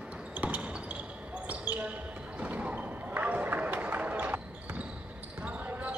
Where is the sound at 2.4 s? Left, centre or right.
Right.